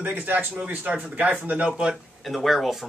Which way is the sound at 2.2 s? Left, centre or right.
Centre.